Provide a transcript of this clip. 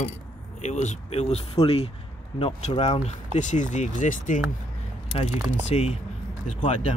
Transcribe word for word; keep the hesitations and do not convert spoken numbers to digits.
It was it was fully knocked around. This is the existing, as you can see, it's quite damaged.